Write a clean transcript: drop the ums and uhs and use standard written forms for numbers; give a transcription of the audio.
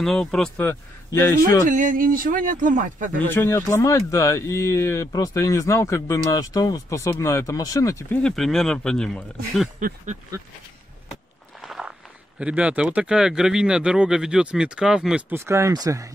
Но просто я еще... И ничего не отломать по дороге. Ничего не отломать, да. И просто я не знал, как бы на что способна эта машина. Теперь я примерно понимаю. Ребята, вот такая гравийная дорога ведет с Меткалф. Мы спускаемся.